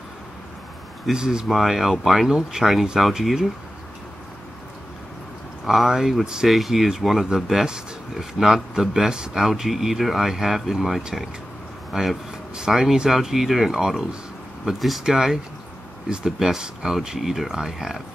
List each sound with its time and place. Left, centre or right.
1.1 s speech: centre
1.5 s speech: centre
5.7 s speech: centre
6.5 s speech: centre